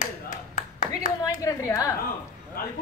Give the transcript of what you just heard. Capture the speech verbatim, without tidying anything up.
வீட்டுக்கு வந்து வாங்கிக்கிறேன்றியா?